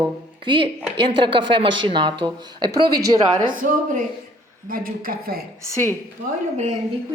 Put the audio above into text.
Qui entra caffè macinato. E provi a girare. Sopra va giù il caffè. Sì. Poi lo prendi qui.